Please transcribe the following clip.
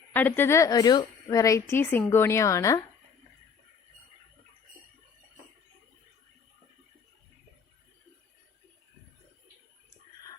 അടുത്തത് ഒരു variety syngonium ആണ്.